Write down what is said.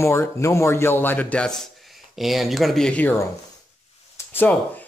No more yellow light of death, and you're going to be a hero. So,